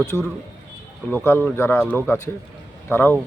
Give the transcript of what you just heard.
প্রচুর লোকাল যারা লোক আছে তারাও।